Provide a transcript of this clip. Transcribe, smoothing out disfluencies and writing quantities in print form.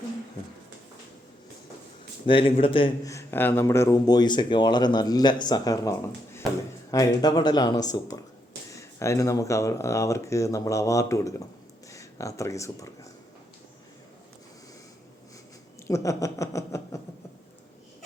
എന്തായാലും ഇവിടുത്തെ നമ്മുടെ റൂം ബോയ്സൊക്കെ വളരെ നല്ല സഹകരണമാണ് അല്ലേ? ആ ഇടപെടലാണ് സൂപ്പർ. അതിന് നമുക്ക് അവർക്ക് നമ്മൾ അവാർഡ് കൊടുക്കണം, അത്രയ്ക്ക് സൂപ്പർ.